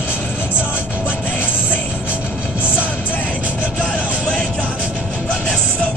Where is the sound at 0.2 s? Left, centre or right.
Left.